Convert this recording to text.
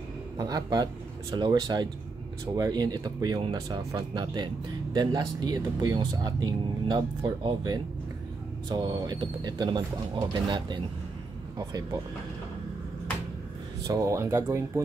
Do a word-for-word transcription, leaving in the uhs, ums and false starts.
Pang-apat, sa lower side, so wherein ito po yung nasa front natin. Then lastly, ito po yung sa ating knob for oven. So ito, ito naman po ang oven natin. Okay po. So ang gagawin po